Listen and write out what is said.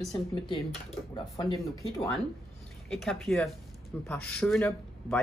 Bisschen mit dem oder von dem Nuketo an. Ich habe hier ein paar schöne